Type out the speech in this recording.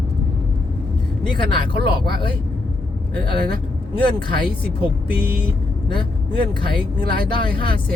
นี่ขนาดเขาหลอกว่า เอ้ย อะไรนะ เงื่อนไข 16 ปีนะ เงื่อนไขรายได้ 5 0 0